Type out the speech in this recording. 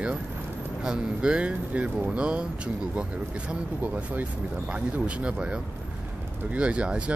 한글, 일본어, 중국어 이렇게 3국어가 써 있습니다. 많이들 오시나 봐요. 여기가 이제 아시아.